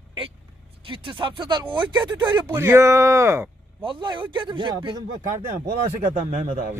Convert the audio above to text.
Gitti Samsun'dan o geldi dönüp buraya. Yok. Vallahi o geldi. Ya bizim bu kardeşim bulaşık adam Mehmet abi.